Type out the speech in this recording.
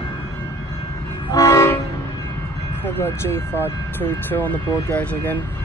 I've got G522 on the broad gauge again.